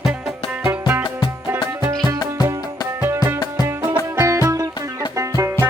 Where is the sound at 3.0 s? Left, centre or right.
Right.